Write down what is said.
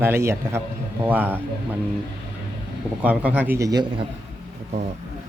รายละเอียดนะครับ เพราะว่ามัน อุปกรณ์มันค่อนข้างที่จะเยอะนะครับ แล้วก็